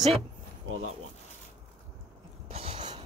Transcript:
Is it? Or that one.